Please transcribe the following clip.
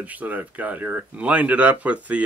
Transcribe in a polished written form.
That I've got here and lined it up with the